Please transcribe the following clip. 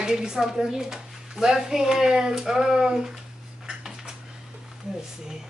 Give you something? Yeah. Left hand, let's see.